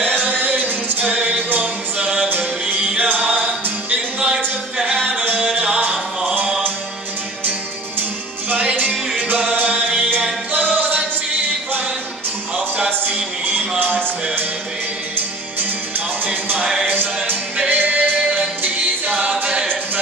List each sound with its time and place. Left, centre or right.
0.0 s music: right
1.1 s music: right
3.0 s music: right
3.3 s music: right
5.4 s music: right
8.5 s music: right
8.7 s music: right
13.7 s music: right
16.9 s music: right